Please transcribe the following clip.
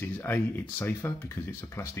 Is A, it's safer because it's a plastic.